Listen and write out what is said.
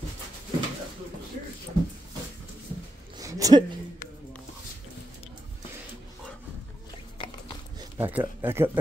Back up, back up, back.